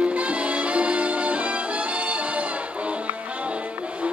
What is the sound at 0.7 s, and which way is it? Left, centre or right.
Music, right.